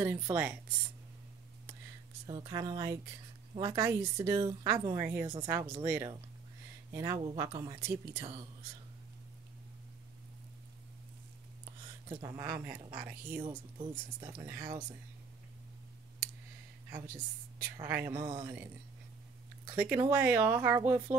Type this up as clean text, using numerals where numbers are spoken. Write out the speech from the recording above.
In flats. So kind of like I used to do. I've been wearing heels since I was little, and I would walk on my tippy toes because my mom had a lot of heels and boots and stuff in the house, and I would just try them on and clicking away all hardwood floor.